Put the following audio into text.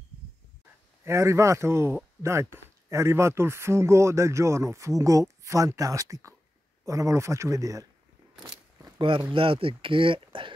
È arrivato, dai, è arrivato il fungo del giorno, fungo fantastico. Ora ve lo faccio vedere. Guardate che.